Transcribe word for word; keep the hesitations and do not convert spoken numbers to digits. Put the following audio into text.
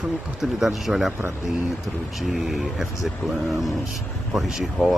Foi uma oportunidade de olhar para dentro, de refazer planos, corrigir rotas.